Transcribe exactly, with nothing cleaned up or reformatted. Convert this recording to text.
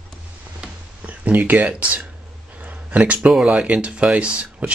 And you get an Explorer-like interface which